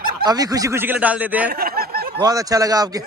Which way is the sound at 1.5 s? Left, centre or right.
Right.